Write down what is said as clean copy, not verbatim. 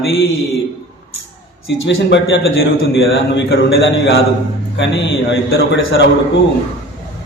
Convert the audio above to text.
అది సిచ్యువేషన్ బట్టి అట్లా జరుగుతుంది కదా. నువ్వు ఇక్కడ ఉండేదానివి కాదు, కానీ ఇద్దరు ఒకటేసారి అవుడుకు.